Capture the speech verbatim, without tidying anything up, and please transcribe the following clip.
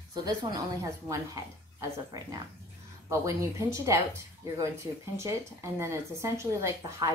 So this one only has one head as of right now. But when you pinch it out, you're going to pinch it, and then it's essentially like the high